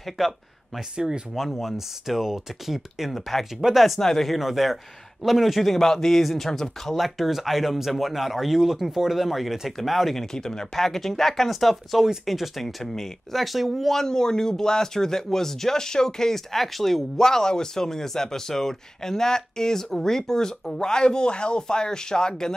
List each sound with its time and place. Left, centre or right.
0.2 s speech: centre
0.9 s speech: right
1.3 s speech: centre
4.0 s speech: centre
4.3 s speech: centre
6.9 s speech: centre
10.1 s speech: centre
10.7 s speech: centre
14.0 s speech: left
16.3 s speech: centre
17.2 s speech: centre